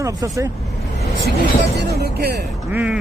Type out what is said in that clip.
없었어요? 지금까지는 그렇게.